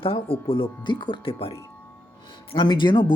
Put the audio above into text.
উপলব্ধি করতে পারি। আমি যেন।